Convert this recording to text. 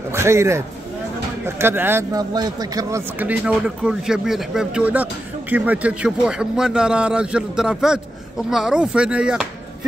الخيرات قنعان، الله يعطيك الرزق لينا ولكل جميع الحباب تاعنا. كما تتشوفوا حمانا راه راجل ظرافات ومعروف هنايا.